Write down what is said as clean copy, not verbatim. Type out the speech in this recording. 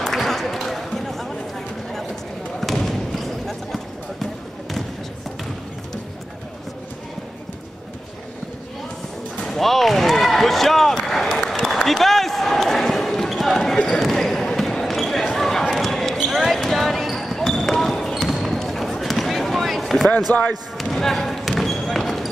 You know, I want to tell you the Catholics do not. That's a bunch of fraud. Wow, good job. Defense. All right, Johnny. 3 points. Defense, ice.